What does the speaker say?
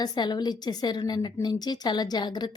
సెలవులు ఇచ్చేసారు నిన్నటి నుంచి. చాలా జాగ్రత్త.